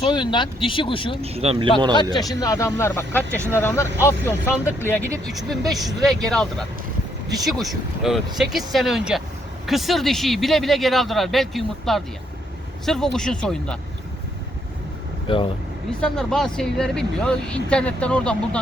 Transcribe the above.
Soyundan dişi kuşu. Bak Şuradan bir limon al ya. kaç yaşında adamlar, bak kaç yaşında adamlar Afyon Sandıklı'ya gidip 3500 liraya geri aldılar. Dişi kuşu. Evet. 8 sene önce kısır dişiyi bile bile geri aldılar. Belki yumurtlar diye. Sırf o kuşun soyundan. Ya. İnsanlar bazı şeyleri bilmiyor. İnternetten oradan buradan.